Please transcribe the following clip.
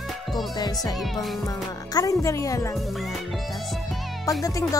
Compare sa ibang mga karinderya lang yan. Tapos, pagdating daw